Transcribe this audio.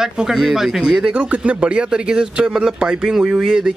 Back pocket में piping. ये देख रहे हो कितने बढ़िया तरीके से इस पे मतलब पाइपिंग हुई हुई है।